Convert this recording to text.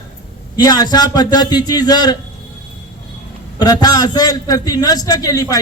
की अशा पद्धतीची जर प्रथा असेल तर ती नष्ट केली पाहिजे.